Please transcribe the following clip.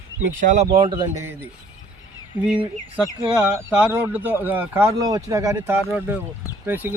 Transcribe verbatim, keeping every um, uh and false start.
మీకు చాలా బాగుంటుందండి ఇది. ఇది చక్కగా తార్ రోడ్డుతో, కారులో వచ్చినా కానీ tar road facing.